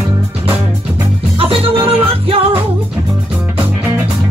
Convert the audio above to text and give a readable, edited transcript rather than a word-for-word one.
I think I wanna rock y'all.